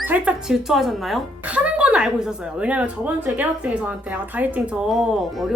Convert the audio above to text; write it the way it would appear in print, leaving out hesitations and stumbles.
살짝 질투하셨나요? 하는 건 알고 있었어요. 왜냐면 저번 주에 깨박증이 저한테 아, 다이찡 저